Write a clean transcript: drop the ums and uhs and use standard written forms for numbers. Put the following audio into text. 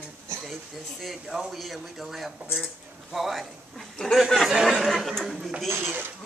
They just said, oh yeah, we're gonna have a birthday party. We did.